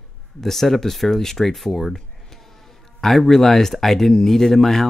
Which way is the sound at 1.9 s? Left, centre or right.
Centre.